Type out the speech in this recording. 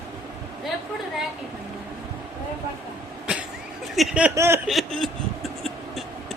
ఎప్పుడు రాఖీ పండుగ? రేపక్క.